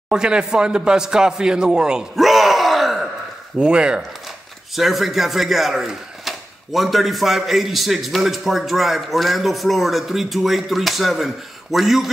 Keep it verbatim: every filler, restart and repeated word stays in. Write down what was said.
Where can I find the best coffee in the world? Roar! Where? Seraphin Cafe Gallery, one thirty-five eighty-six Village Park Drive, Orlando, Florida, three two eight three seven, where you can